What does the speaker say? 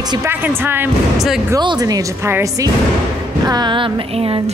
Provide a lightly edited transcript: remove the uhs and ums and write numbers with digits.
Takes you back in time to the golden age of piracy. And